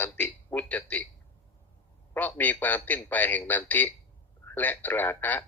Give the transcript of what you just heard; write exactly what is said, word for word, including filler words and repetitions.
นติวุจติ เพราะมีความสิ้นไปแห่งนันทิ และราคะ